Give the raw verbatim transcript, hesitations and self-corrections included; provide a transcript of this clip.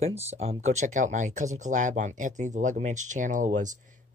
Um, go check out my cousin collab on Anthony the Lego Man's channel. It was